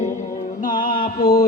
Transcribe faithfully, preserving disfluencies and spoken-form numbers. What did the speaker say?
না।